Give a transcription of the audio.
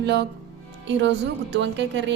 Vlog. ఈరోజు గుత్తి వంకాయ curry.